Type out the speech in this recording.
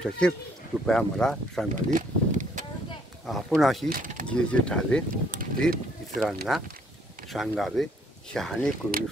तसे कृपया मला सांगावी. आपणाशी जे जे ठावे ते इतरांना सांगावे. शहाणे करून.